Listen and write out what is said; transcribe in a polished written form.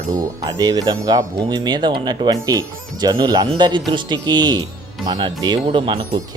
అదేవిధంగా భూమి మీద ఉన్నటువంటి జనులందరి దృష్టికి మన దేవుడు మనకు.